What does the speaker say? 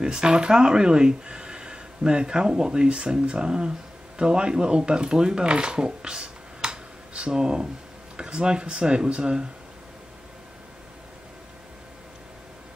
Now I can't really make out what these things are. They're like little bluebell cups. So, because like I say, it was a